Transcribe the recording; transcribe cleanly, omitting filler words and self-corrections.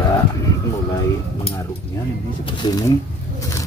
Mulai mengaruknya ini seperti ini.